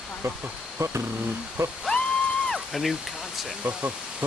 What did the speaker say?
A new concept.